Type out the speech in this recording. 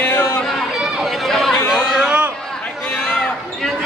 갈게요.